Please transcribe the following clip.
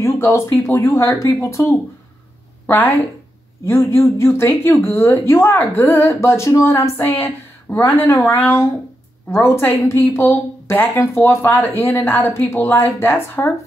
You ghost people, you hurt people too, right? You think you good. You are good, but you know what I'm saying? Running around, rotating people back and forth out of in and out of people's life, that's hurtful.